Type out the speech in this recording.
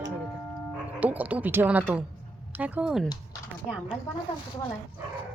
তো কত পিঠে বানাতো এখন। আগে আমরাই বানাতাম ছোটবেলায়।